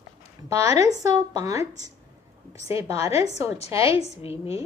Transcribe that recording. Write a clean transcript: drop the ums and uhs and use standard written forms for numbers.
1205 से 1206 ईस्वी में।